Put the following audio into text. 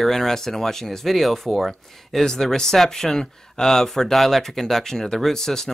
You're interested in watching this video for is the reception for dielectric induction of the root system.